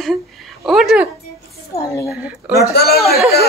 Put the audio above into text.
ଉଠ।